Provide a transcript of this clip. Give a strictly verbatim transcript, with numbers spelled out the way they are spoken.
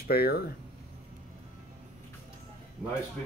Spare. Nice big.